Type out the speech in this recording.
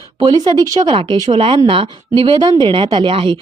Police अधीक्षक राकेश ओला यांना निवेदन देण्यात आले आहे.